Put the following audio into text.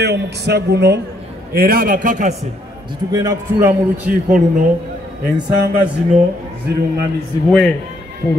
Omukisa guno era abakakase nti tugenda kutuula mu lukiiko luno ensonga zino ziruŋŋamizibwe.